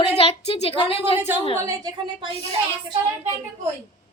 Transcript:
যাচ্ছে যেখানে যাচ্ছে। জঙ্গলে যেখানে পাইবে আমাকে স্মরণ করিবে। কই?